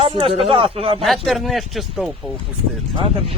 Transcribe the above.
Метр нижче стовпа опустити. Метр.